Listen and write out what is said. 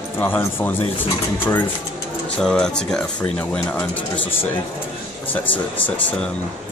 Our home form's needed to improve, so to get a 3-0 win at home to Bristol City sets.